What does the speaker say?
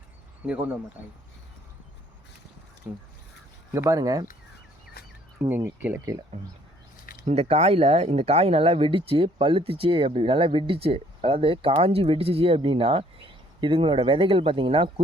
இங்கே கொண்டு வாமா காய். இங்கே பாருங்கள், இங்கே இங்கே கீழே கீழே. இந்த காய் நல்லா வெடித்து பழுத்துச்சு அப்படி நல்லா வெடிச்சு, அதாவது காஞ்சி வெடிச்சிச்சு அப்படின்னா இதுங்களோட விதைகள் பார்த்திங்கன்னா.